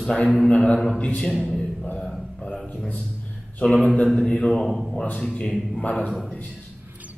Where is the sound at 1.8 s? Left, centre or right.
Left.